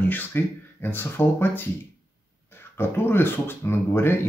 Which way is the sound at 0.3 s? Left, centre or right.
Left.